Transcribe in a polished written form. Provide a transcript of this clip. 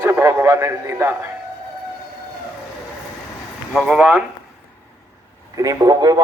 ভগবানের লীলা। ভগবান তিনি ভগবান।